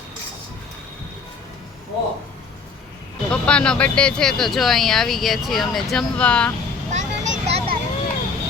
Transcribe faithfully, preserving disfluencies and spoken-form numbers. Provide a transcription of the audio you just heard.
પપ્પાનો birthday છે તો જો અહીં આવી ગયા છીએ અમે જમવા.